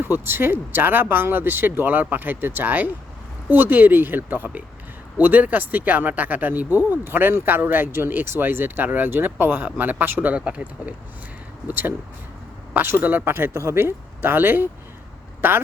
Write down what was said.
হচ্ছে যারা বাংলাদেশে ডলার পাঠাইতে চায় ওদের এই হেল্পটা হবে। ওদের কাছ থেকে আমরা টাকাটা নিব। ধরেন কারোর একজন XYZ, কারোর একজনের মানে $500 পাঠাইতে হবে, বুঝছেন? $500 পাঠাইতে হবে, তাহলে তার